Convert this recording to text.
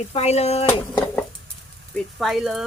ปิดไฟเลย ปิดไฟเล